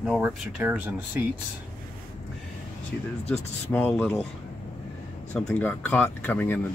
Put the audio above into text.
No rips or tears in the seats. See, there's just a small little something got caught coming in the